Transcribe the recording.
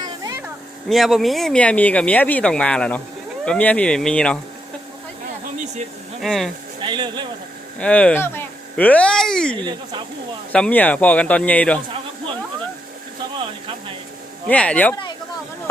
แม่เนาะ เมียบ่มีเมียมีกับเมียพี่ต้องมาแล้วเนาะก็เมียพี่ไม่มีเนาะ เขามีสิทธิ์ เออ ใจเลิกเลยว่าสัตว์ เออ เลิกไหม เฮ้ย ใจเลิกกับสาวคู่ว่า ซ้ำเมียพอกันตอนไงด้วย สาวกับพ่วงว่าสัตว์12 ล้อนี่ครับให้ เนี่ยเดี๋ยว อะไรก็บอกมา